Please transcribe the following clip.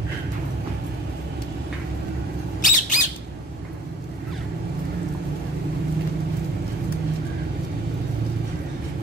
(no speech)